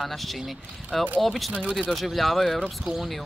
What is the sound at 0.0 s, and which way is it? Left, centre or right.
Speech, centre.